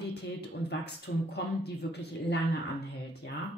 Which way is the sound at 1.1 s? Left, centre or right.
Left.